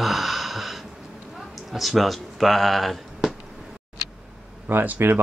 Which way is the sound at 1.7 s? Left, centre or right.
Centre.